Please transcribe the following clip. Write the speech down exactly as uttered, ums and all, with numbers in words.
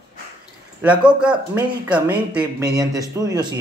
La coca médicamente, mediante estudios y